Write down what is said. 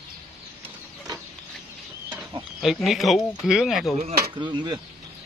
ហើយនេះគ្រូគ្រឿងហ៎គ្រូ គ្រឿងវា។